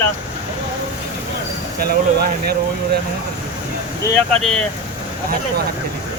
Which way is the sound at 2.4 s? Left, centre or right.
Right.